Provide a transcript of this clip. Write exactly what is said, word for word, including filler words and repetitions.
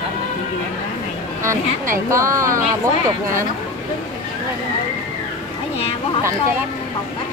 Anh, cái này có bốn mươi ngàn. Ở nhà của họ cho em bọc.